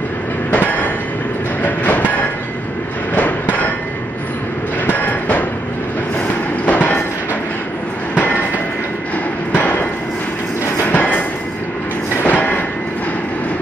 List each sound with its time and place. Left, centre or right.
0.5 s train: left
3.2 s hammer: left
4.8 s train: left
6.6 s train: left
9.6 s a sound: left
10.9 s a sound: left
12.2 s train: left